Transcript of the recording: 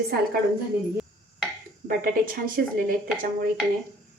साल काढून झालेली आहे. बटाटे छान शिजलेले आहेत, त्याच्यामुळे की नाही.